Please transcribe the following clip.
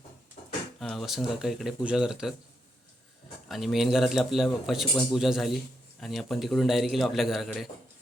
वसंत काका इकडे पूजा करतात आणि मेन घरातल्या आपल्या बाप्पाची पण पूजा झाली आणि आपण तिकडून डायरेक्ट गेलो आपल्या घराकडे.